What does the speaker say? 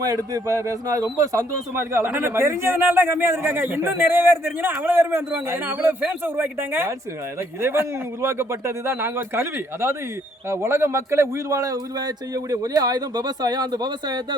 எடுத்து பேசினா ரொம்ப சந்தோஷமா இருக்கு. ஆனா தெரிஞ்சதுனால தான் கம்மியா இருக்காங்க. இன்னும் நிறைய பேர் தெரிஞ்சுன்னா அவ்வளவு பேருமே வந்துருவாங்க. ஏன்னா அவ்வளவு ஃபேன்ஸை உருவாக்கிட்டாங்க. அதான் இறைவன் உருவாக்கப்பட்டதுதான். நாங்க ஒரு கருவி. அதாவது உலக மக்களை உயிர் வாழ செய்யக்கூடிய ஒரே ஆயுதம் விவசாயம். அந்த விவசாயத்தை.